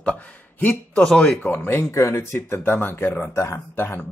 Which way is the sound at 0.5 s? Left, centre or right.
Left.